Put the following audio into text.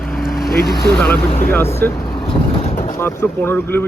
এই দিক থেকে তারাপীঠ থেকে আসছে, মাত্র 15 কিলোমিটার।